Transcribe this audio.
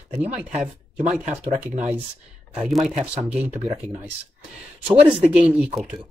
Then you might have to recognize, you might have some gain to be recognized. So what is the gain equal to?